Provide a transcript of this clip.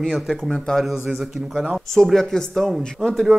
Mim, até comentários às vezes aqui no canal, sobre a questão de anteriormente.